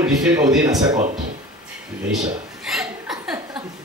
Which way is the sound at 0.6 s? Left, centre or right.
Centre.